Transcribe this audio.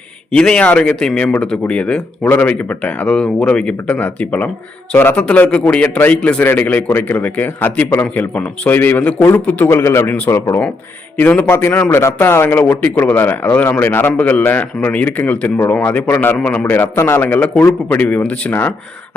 இதய ஆரோக்கியத்தை மேம்படுத்தக்கூடியது உலர வைக்கப்பட்ட, அதாவது ஊற வைக்கப்பட்ட அந்த அத்திப்பழம். ஸோ ரத்தத்தில் இருக்கக்கூடிய ட்ரைகிளிசரைடுகளை குறைக்கிறதுக்கு அத்திப்பழம் ஹெல்ப் பண்ணும். ஸோ இவை வந்து கொழுப்பு துகள்கள் அப்படின்னு சொல்லப்படும். இது வந்து பார்த்தீங்கன்னா நம்மளுடைய ரத்த நாளங்களை ஒட்டி கொள்வதால், அதாவது நம்மளுடைய நரம்புகளில் நம்மளுடைய இறுக்கங்கள் தென்படும். அதே போல் நம்முடைய ரத்த நாளங்களில் கொழுப்பு படிவு வந்துச்சுன்னா